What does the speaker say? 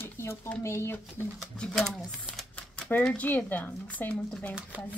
E eu tô meio que, digamos, perdida. Não sei muito bem o que fazer.